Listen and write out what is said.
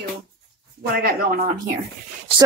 What I got going on here. So.